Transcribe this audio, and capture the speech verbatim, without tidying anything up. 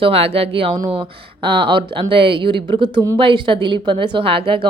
So ಹಾಗಾಗಿ ಅವನು ಅವ್ರ ಅಂದರೆ ಇವರಿಬ್ರಿಗೂ ತುಂಬ ಇಷ್ಟ ದಿಲೀಪ್ ಅಂದರೆ. ಸೊ ಹಾಗಾಗಿ.